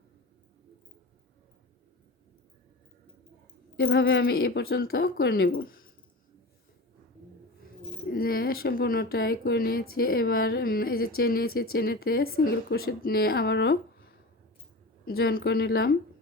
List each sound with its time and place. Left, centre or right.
3.8 s speech: left
8.1 s speech: left
15.0 s a woman's voice: left